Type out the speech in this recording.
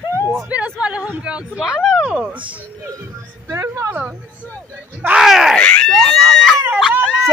Spit or swallow, homegirl. Come on. Swallow. Spit or swallow. All right.